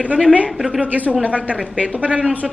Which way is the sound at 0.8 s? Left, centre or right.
Right.